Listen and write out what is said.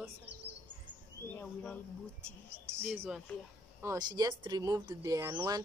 Where will I put it? This one. Yeah. Oh, she just removed the unwanted.